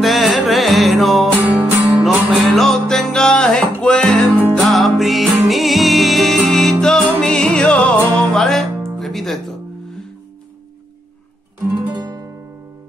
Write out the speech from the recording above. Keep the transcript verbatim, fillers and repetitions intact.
Terreno, no me lo tengas en cuenta, primito mío, ¿vale? Repito esto.